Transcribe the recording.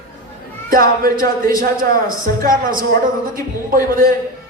त्यावेळच्या देशाच्या सरकारला असं वाटत होतं की मुंबईमध्ये.